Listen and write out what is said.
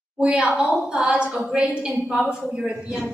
We are all part of great and powerful European